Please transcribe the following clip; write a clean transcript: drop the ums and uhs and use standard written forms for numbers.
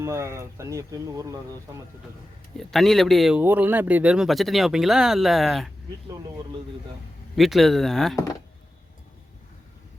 நம்ம தண்ணி எப்பயுமே ஊரில் அது சமைச்சிட்டு. தண்ணியில் எப்படி ஊரில்னா எப்படி வெறும் பச்சை தண்ணியாக வைப்பீங்களா இல்லை? வீட்டில் உள்ள ஊரில் இதுக்கு தான். வீட்டில் இதுதான்.